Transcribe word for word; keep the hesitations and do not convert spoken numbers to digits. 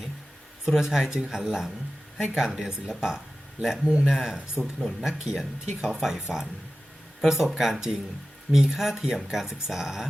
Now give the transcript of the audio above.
สุรชัยจึงหันหลังให้การเรียนศิลปะและมุ่งหน้าสู่ถนนนักเขียนที่เขาใฝ่ฝัน ประสบการณ์จริงมีค่าเทียมการศึกษา